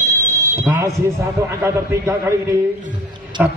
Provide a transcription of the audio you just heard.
Masih satu angka tertinggal kali ini.